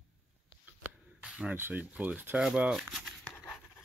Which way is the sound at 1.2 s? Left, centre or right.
Right.